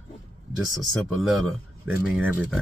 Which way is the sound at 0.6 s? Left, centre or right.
Centre.